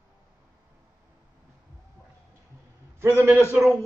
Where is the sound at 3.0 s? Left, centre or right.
Right.